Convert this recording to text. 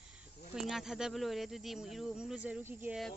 ꯑꯩꯈꯣꯏ ꯉꯥ ꯊꯥꯗꯕ ꯂꯣꯏꯔꯦ꯫ ꯑꯗꯨꯗꯤ ꯑꯃꯨꯛ ꯏꯔꯨ ꯑꯃꯨꯛ ꯂꯨꯖꯔꯨꯈꯤꯒꯦ꯫